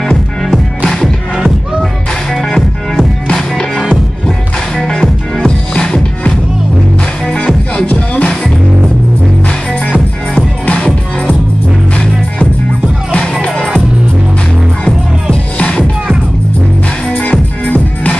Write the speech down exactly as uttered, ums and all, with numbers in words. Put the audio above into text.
Go, Joe.